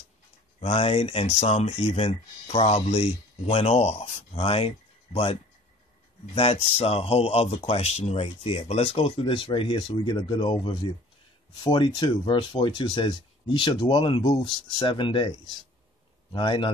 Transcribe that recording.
right? And some even probably went off, right? But that's a whole other question right there. But let's go through this right here so we get a good overview. 42, verse 42 says, ye shall dwell in booths 7 days. All right, now.